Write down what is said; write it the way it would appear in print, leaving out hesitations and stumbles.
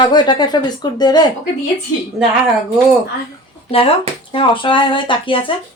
গো, এটাকে একটা বিস্কুট দে রে। ওকে দিয়েছি। দেখা গো, দেখো হ্যাঁ, অসহায় হয়ে তাকিয়ে আছে।